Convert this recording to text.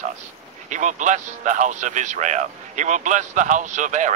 Us. He will bless the house of Israel. He will bless the house of Aaron.